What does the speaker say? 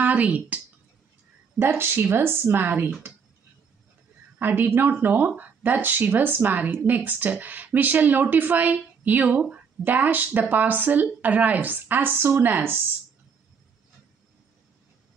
Married. That she was married. I did not know that she was married. Next, we shall notify you dash the parcel arrives, as soon as.